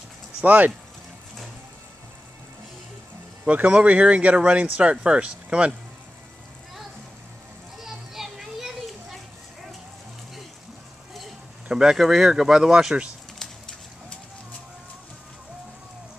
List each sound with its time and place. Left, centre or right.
0.4 s speech: right
3.4 s speech: right
7.8 s children playing: centre
11.8 s speech: centre